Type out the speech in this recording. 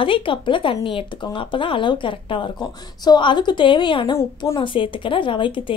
அதே கப்பில் தண்ணி எடுத்துக்கோங்க, அப்போ தான் அளவு கரெக்டாக இருக்கும். ஸோ அதுக்கு தேவையான உப்பும் நான் சேர்த்துக்கிறேன். ரவைக்கு.